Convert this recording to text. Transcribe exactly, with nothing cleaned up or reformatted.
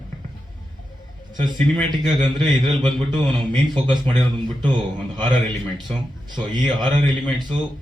Sir, cinematic ಆಗಿ ಅಂದ್ರೆ ಇದ್ರಲ್ಲಿ ಬಂದ್ಬಿಟ್ಟು ನಾವು ಮೇನ್ ಫೋಕಸ್ ಮಾಡಿರೋದು ಬಂದ್ಬಿಟ್ಟು ಒಂದು horror elements. So ಈ ಹಾರರ್ ಎಲಿಮೆಂಟ್ಸು.